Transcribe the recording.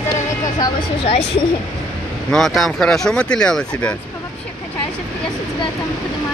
Стороны казалось ужаснее. Ну а там хорошо мотыляло тебя? Типа вообще качаешься в кресле, тебя там поднимают.